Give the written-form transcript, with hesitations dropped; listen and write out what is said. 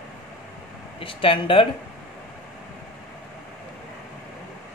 Standard.